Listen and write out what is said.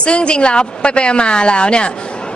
ซึ่งจริงแล้วไปไปมาแล้วเนี่ย